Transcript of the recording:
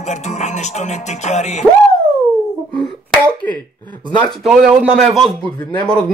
Дури нешто не те ќари. Океј. Значи, тоа овде одма ме возбудви. Не мора.